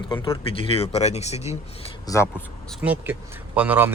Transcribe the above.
Контроль, підігріви передніх сидінь, запуск з кнопки, панорамний.